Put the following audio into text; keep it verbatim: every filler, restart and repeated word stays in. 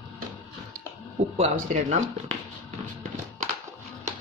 ഉപ്പ് ആവശ്യത്തിന് ഇടണം.